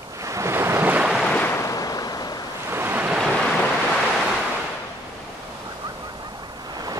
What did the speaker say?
(no speech)